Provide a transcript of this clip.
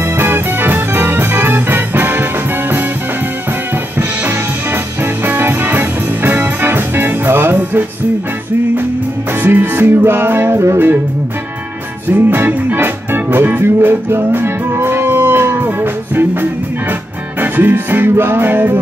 I said, see, see, see, see, rider, see what you have done. Oh, see, see, see, rider.